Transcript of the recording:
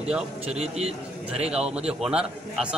उद्या शर्यती झरे गावामध्ये होणार असा.